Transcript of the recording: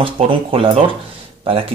Por un colador para que